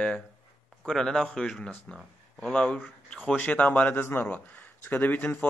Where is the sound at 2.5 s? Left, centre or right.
Centre.